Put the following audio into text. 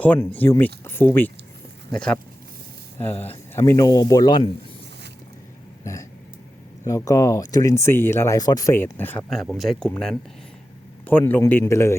พ่นฮิวมิกฟูวิก นะครับ อะมิโนโบลอน นะ แล้วก็จุลินทรีย์ละลายฟอสเฟตนะครับผมใช้กลุ่มนั้น พ่นลงดินไปเลย